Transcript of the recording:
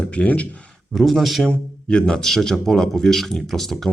5 równa się 1 trzecia pola powierzchni prostokąta.